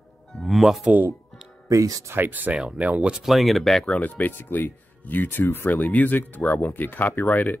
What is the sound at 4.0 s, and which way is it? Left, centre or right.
Speech, left.